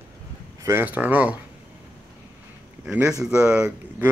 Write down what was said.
Fans turn off. And this is a good.